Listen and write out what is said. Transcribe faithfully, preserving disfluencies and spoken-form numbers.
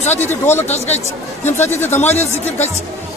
ساتہٕ ییٚتہِ ڈولہٕ ٹھس گژھِ، ییٚمہِ ساتہٕ ییٚتہِ دمالہِ ذِکِر گژھِ۔